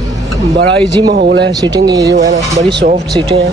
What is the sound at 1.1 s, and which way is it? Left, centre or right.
Speech, right.